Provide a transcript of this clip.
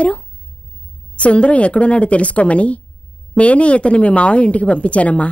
సుందరం ఎక్కడున్నాడో తెలుసుకోమని నేనే ఇతన్ని మీ మావయ్య ఇంటికి పంపించానమ్మా.